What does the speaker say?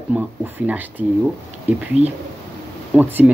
Ou fin achte yo, epi on ti.